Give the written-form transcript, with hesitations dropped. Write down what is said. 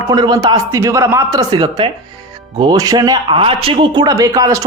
ಮಾಡ್ಕೊಂಡಿರುವಂತಹ ಆಸ್ತಿ ವಿವರ ಮಾತ್ರ ಸಿಗುತ್ತೆ. ಘೋಷಣೆ ಆಚೆಗೂ ಕೂಡ ಬೇಕಾದಷ್ಟು.